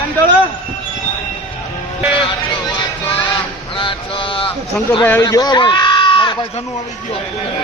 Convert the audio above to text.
શંકરભાઈ આવી ગયો હો ભાઈ, મારો ભાઈ ધનુ આવી ગયો.